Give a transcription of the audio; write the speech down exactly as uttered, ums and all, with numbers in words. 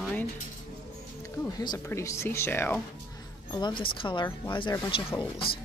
Oh, here's a pretty seashell. I love this color. Why is there a bunch of holes?